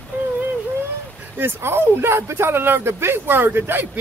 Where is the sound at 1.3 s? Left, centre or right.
Right.